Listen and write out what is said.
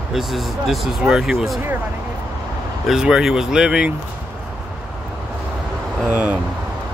This is where he was. This is where he was living.